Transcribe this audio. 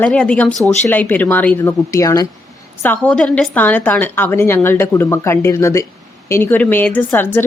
വളരെയധികം സോഷ്യലായി പെരുമാറിയിരുന്ന കുട്ടിയാണ്. സഹോദരന്റെ സ്ഥാനത്താണ് അവനെ ഞങ്ങളുടെ കുടുംബം കണ്ടിരുന്നത്. എനിക്കൊരു മേജർ സർജറി.